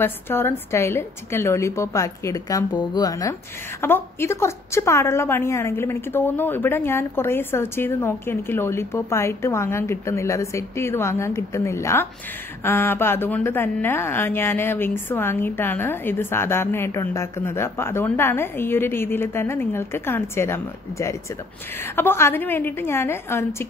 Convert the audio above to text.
Restaurant style chicken lollipop ആക്കി എടുക്കാൻ പോകുവാണ്. അപ്പോൾ ഇത് കുറച്ച് പാടുള്ള പണിയാണെങ്കിലും എനിക്ക് തോന്നുന്നു ഇവിടെ ഞാൻ കുറേ സെർച്ച് ചെയ്ത് നോക്കി എനിക്ക് ലോലിപോപ്പായിട്ട് വാങ്ങാൻ കിട്ടുന്നില്ല, അത് സെറ്റ് ചെയ്ത് വാങ്ങാൻ കിട്ടുന്നില്ല. അപ്പോൾ അതുകൊണ്ട് തന്നെ ഞാൻ വിങ്സ് വാങ്ങിയിട്ടാണ് ഇത് സാധാരണയായിട്ട് ഉണ്ടാക്കുന്നത്. അപ്പോൾ അതുകൊണ്ടാണ് ഈ ഒരു രീതിയിൽ തന്നെ നിങ്ങൾക്ക് കാണിച്ചു തരാൻ വിചാരിച്ചത്. അപ്പോൾ അതിന് വേണ്ടിയിട്ട് ഞാൻ